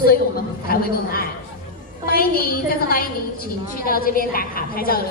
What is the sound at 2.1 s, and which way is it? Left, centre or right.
A woman's voice, left.